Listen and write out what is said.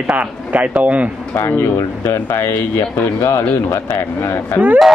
ตัดไกลตรง ฟังอยู่เดินไปเหยียบปืนก็ลื่นหัวแตกนะครับ